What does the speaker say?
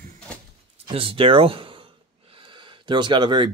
This is Daryl. Daryl's got a very